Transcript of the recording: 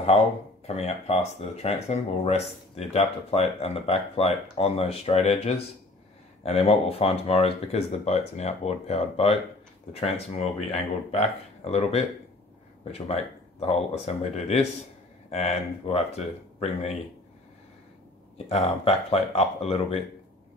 Hull coming out past the transom, we'll rest the adapter plate and the back plate on those straight edges. And then what we'll find tomorrow is, because the boat's an outboard powered boat, the transom will be angled back a little bit, which will make the whole assembly do this. And we'll have to bring the back plate up a little bit.